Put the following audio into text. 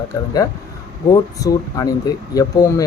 நடக்குதுங்க. Coat suit அணிந்து எப்போவுமே.